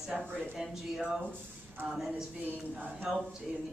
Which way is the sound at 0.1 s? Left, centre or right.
Centre.